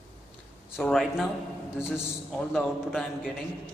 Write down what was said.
So right now this is all the output I am getting.